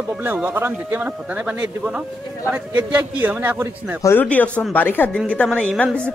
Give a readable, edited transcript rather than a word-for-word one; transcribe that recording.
Problem হ'ব, কাৰণ যেতিয়া মানে ভূটানে পানী এৰি দিব ন, মানে কেতিয়া কি হয় মানে একো ৰিস্ক নাই। হয়ো দিয়কচোন, বাৰিষাৰ দিনকেইটা মানে ইমান বেছি।